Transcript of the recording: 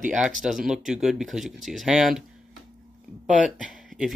The axe doesn't look too good because you can see his hand, but if